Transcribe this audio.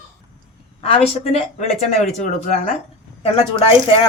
ആവശ്യത്തിന് വെളിച്ചെണ്ണ ഒഴിച്ച് കൊടുക്കുകയാണ്. എണ്ണ ചൂടായി തേങ്ങ.